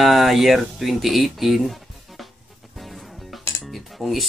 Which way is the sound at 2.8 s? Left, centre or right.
Centre.